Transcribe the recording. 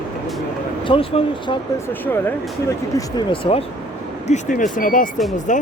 Çalışma şartları ise şöyle. Şuradaki güç düğmesi var. Güç düğmesine bastığımızda